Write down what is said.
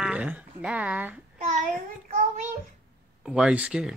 Yeah. Duh. Are we going? Why are you scared?